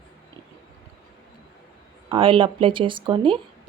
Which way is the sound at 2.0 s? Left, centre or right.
Right.